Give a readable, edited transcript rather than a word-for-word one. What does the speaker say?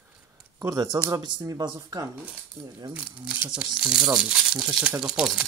Kurde, co zrobić z tymi bazówkami? Nie wiem, muszę coś z tym zrobić. Muszę się tego pozbyć.